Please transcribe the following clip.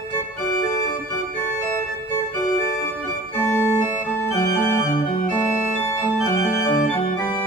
(no speech)